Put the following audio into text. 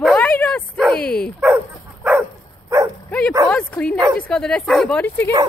Boy, Rusty! Got your paws clean now, just got the rest of your body to get.